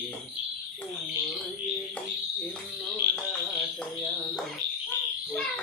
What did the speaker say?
ഉമ്മ എനിക്കെന്നൊരാശയാണ്.